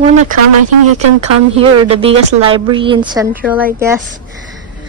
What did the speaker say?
Wanna come? I think you can come here. The biggest library in Central, I guess.